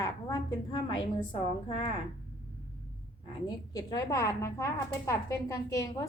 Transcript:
เพราะว่าเป็นผ้าไหมมือสองค่ะ อันนี้700 บาทนะคะ เอาไปตัดเป็นกางเกงก็